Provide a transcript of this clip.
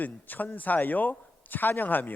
천사여 찬양하며.